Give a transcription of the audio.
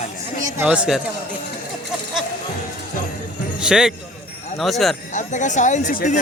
नमस्कार शेठ, नमस्कार. आता का शाळेत सुट्टी.